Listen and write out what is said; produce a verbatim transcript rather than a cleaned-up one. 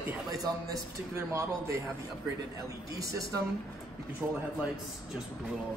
The headlights on this particular model, they have the upgraded L E D system. You control the headlights just with a little